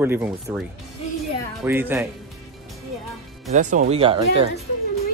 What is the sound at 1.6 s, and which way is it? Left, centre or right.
Speech, centre.